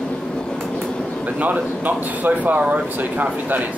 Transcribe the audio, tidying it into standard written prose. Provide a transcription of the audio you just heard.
But not so far over so you can't fit that in.